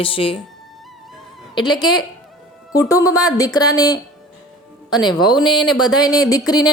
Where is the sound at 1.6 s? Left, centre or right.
Centre.